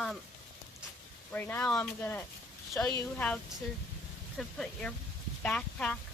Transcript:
Right now I'm gonna show you how to put your backpack.